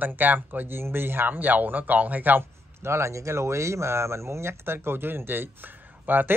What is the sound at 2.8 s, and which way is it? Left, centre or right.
Speech, right.